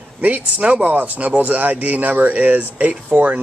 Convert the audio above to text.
Meet Snowball. Snowball's ID number is 849.